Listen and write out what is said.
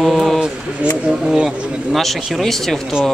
У наших юристів, то.